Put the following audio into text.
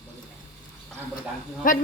บริการคือเฮา